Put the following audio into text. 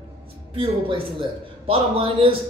It's a beautiful place to live. Bottom line is,